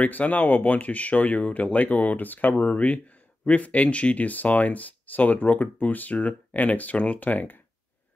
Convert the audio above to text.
And now I want to show you the LEGO Discovery with ngDesigns solid rocket booster and external tank.